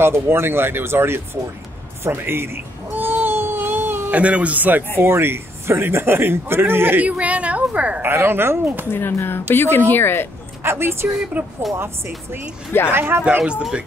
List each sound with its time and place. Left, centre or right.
0.0 s a man's voice: right
2.0 s baby cry: right
4.1 s a woman's voice: right
5.0 s a man's voice: right
7.0 s a woman's voice: right
8.0 s a man's voice: right
8.9 s speech: left
10.6 s speech: right
11.4 s a woman's voice: right
12.9 s a man's voice: right
13.4 s speech: centre